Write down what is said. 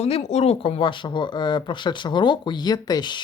Головним уроком вашого прошедшого року є те, що